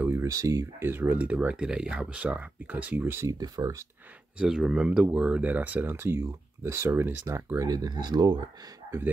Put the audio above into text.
We receive is really directed at Yahawashi because he received it first. It says, remember the word that I said unto you, the servant is not greater than his Lord. If